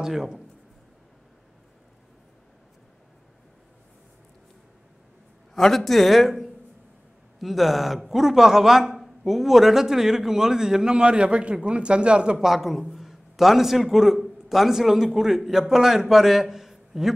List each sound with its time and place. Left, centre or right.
0.0 s a man's voice: centre
5.5 s a man's voice: centre; by 12.4 s right
12.4 s a man's voice: centre